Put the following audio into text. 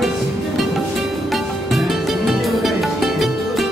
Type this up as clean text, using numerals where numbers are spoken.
(no speech)